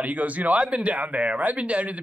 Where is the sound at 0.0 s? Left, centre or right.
Right.